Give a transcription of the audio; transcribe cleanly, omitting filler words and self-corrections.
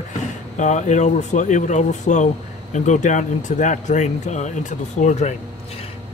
It would overflow and go down into that drain, into the floor drain.